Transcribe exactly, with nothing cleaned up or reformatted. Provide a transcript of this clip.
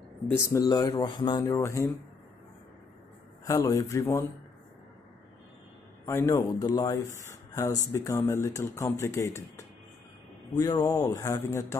Bismillahir Rahmanir Rahim. Hello everyone. I know the life has become a little complicated. We are all having a tough